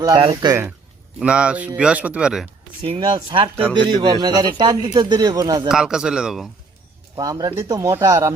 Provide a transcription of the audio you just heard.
কালকে না, বৃহস্পতিবারে। সিগন্যাল ছাড়তে দেরি হবো, আপনার গাড়ি টান দিতে দেরি হবো না। কালকে চলে যাবো। আমরা তো মোটার।